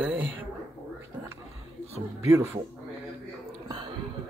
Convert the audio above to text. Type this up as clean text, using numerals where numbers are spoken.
Some beautiful.